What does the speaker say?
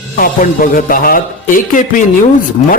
आपण बघत आहात AKP news.